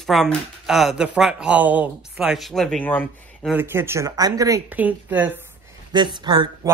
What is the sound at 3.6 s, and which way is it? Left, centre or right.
Speech, centre.